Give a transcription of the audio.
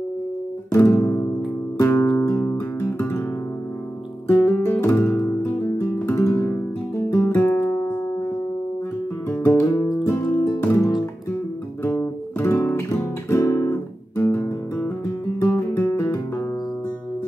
(no speech)